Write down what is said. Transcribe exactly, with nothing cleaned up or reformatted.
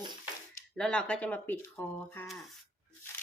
แล้วเราก็จะมาปิดคอค่ะ